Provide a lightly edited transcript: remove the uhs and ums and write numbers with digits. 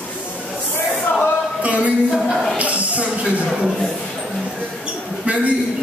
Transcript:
Burning touches many.